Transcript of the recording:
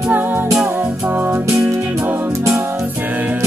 Nga ngai hkaw ni lawm nga sai.